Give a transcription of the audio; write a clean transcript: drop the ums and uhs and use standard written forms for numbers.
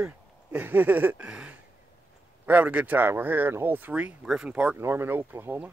We're having a good time. We're here in hole 3, Griffin Park, Norman, Oklahoma.